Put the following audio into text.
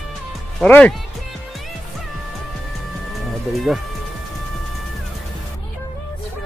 Pare! Abay ka.